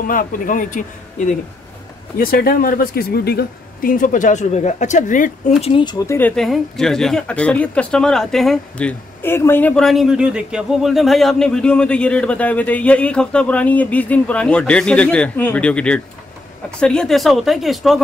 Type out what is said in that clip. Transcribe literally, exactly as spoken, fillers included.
मैं आपको दिखाऊं एक चीज़, ये देखिए ये सेट है हमारे पास किस ब्यूटी का, तीन सौ पचास रुपये का। अच्छा, रेट ऊंच नीच होते रहते हैं, देखिए अक्सरियत कस्टमर आते हैं जी एक महीने पुरानी वीडियो देख के वो बोलते हैं भाई आपने वीडियो में तो ये रेट बताए हुए थे, या एक हफ्ता पुरानी या बीस दिन पुरानी, वो डेट नहीं देखते वीडियो की डेट। अक्सरियत ऐसा होता है कि स्टॉक।